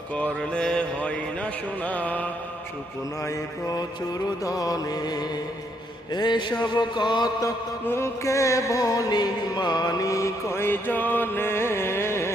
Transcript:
করলে হয় না শোনা, সুখ নাই প্রচুর ধনে। এসব কথা মুখে বলি, মানি কয়জনে?